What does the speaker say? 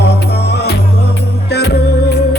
ก็คงจะรู้